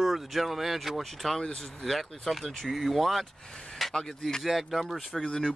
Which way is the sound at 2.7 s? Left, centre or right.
Centre.